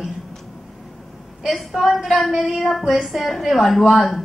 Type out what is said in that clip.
Esto en gran medida puede ser revaluado.